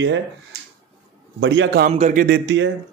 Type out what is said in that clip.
है, बढ़िया काम करके देती है।